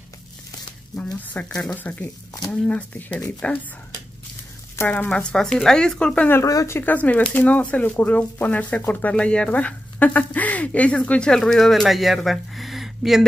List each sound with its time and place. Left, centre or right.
0.9 s speech: left
2.5 s speech: centre
4.8 s speech: left
5.1 s speech: centre
6.4 s speech: left
6.8 s speech: left; by 12.2 s centre
12.3 s a sound: centre